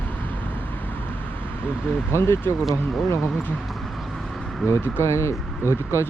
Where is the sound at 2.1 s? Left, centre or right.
Left.